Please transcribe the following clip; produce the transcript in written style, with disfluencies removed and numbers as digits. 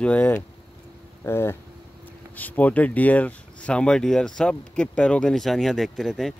जो है spotted dear, sambar dear, सब के पैरों के निशानियाँ देखते रहते हैं।